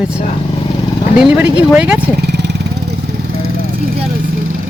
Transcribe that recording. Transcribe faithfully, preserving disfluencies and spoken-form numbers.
Delivery কি হয়ে গেছে? সিজার হয়েছে।